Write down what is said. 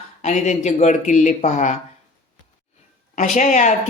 आणि त्यांचे गड किल्ले पहा. अशा या.